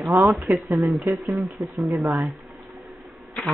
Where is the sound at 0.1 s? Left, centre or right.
Right.